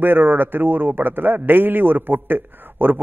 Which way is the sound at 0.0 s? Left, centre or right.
Right.